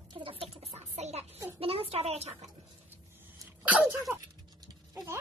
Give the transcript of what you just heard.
Because it'll stick to the sauce. So you got vanilla, strawberry, or chocolate. Chocolate! Right there.